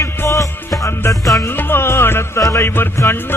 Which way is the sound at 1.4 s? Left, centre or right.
Left.